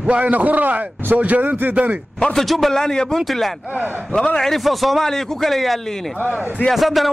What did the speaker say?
Waxayna ku raaceen soo jeedintii Dani. Horta Jubbaland iyo Puntland labada cirifoo Soomaaliya ku kala yaalliine siyaasaddana.